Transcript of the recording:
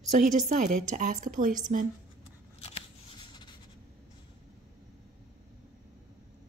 So he decided to ask a policeman.